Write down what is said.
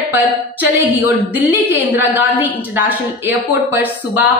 पर चलेगी और दिल्ली के इंदिरा गांधी इंटरनेशनल एयरपोर्ट पर सुबह।